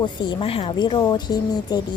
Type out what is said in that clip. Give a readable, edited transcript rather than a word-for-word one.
ศรีมหาวิโรที่มีเจดี